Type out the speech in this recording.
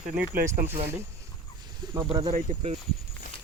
నీటిలో వేస్తాం చూడండి. మా బ్రదర్ అయితే ఇప్పుడు.